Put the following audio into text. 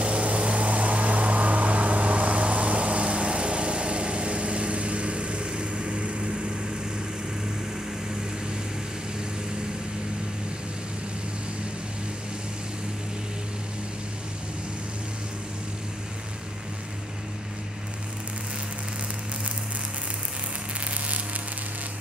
(no speech)